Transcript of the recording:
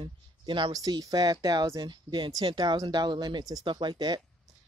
Then I received 5,000, then $10,000 limits and stuff like that.